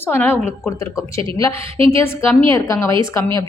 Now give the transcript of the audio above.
So அதனால் உங்களுக்கு கொடுத்துருக்கோம், சரிங்களா? இன்கேஸ் கம்மியாக இருக்காங்க, வயசு கம்மி.